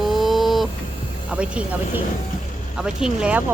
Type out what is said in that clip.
เอาไปทิ้งเอาไปทิ้ง เอาไปทิ้งแล้ว